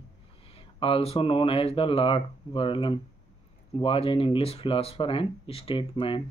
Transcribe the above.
Also known as the Lord Verulam, was an English philosopher and statesman.